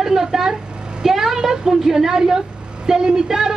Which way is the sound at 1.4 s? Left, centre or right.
Centre.